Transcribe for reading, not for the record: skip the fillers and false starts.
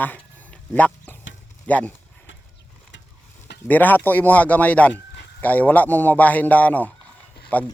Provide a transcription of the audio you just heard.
Lock. Yan. Biraha to imuha gamay dan. Kay wala mo mabahin da ano. Pag.